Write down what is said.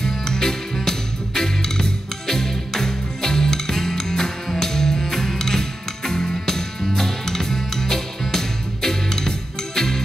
(no speech)